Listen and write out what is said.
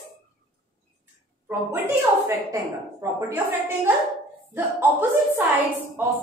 Property of rectangle. Property of rectangle. The opposite sides of